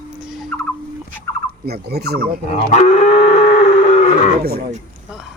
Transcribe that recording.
না, ঘুমাইতেছে না। ঘুমাইতেছে।